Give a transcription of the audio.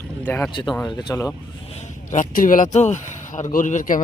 দেখাচ্ছি তোমাদেরকে, চলো। রাত্রিবেলা তো আর গরিবের ক্যামেরা।